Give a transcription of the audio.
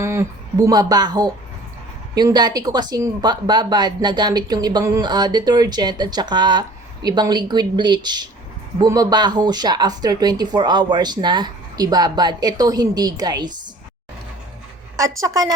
Bumabaho. Yung dati ko kasing babad na gamit yung ibang detergent at saka ibang liquid bleach, bumabaho siya after 24 hours na ibabad. Ito hindi, guys. At saka na